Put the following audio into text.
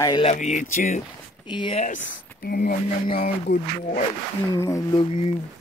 I love you too. Yes. No, no, no, good boy. I love you.